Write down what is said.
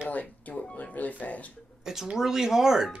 Gotta like do it really, really fast. It's really hard.